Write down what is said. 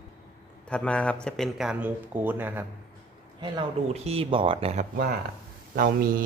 ถัดมาครับจะเป็นการ move good นะครับ ให้เราดูที่บอร์ดนะครับว่าเรามี